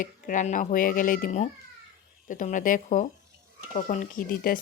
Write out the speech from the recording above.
রান্না হয়ে গেলে দিমু। তো তোমরা দেখো কখন কি দিতেছি।